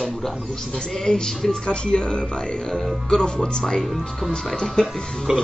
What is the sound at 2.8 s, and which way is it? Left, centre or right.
Speech, centre.